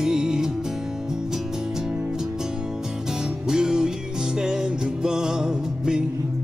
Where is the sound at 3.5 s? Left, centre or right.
Centre.